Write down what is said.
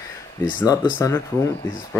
This is not the standard room, this is